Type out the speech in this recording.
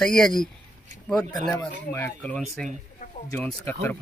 सही है जी, बहुत धन्यवाद। मैं कुलवंत सिंह, जोन 77।